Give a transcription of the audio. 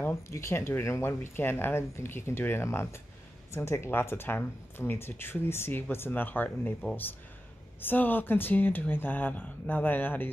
You can't do it in one weekend. I don't think you can do it in a month. It's going to take lots of time for me to truly see what's in the heart of Naples. So I'll continue doing that now that I know how to use.